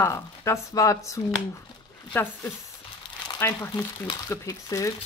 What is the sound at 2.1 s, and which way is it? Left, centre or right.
Speech, left.